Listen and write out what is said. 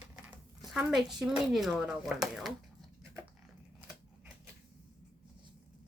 310ml 넣으라고 하네요.